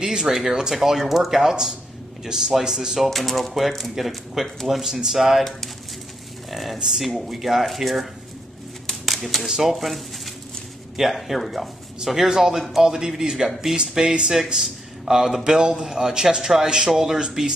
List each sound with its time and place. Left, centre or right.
0.0 s speech: centre
3.0 s speech: centre
9.0 s a sound: centre
9.5 s speech: centre
13.7 s speech: right
14.5 s speech: centre